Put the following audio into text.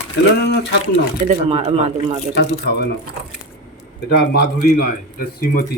না না না, ছাতু নাও। এ দেখো, মাধুরী। ছাতু খাও, নাও। এটা মাধুরী নয়, এটা শ্রীমতী।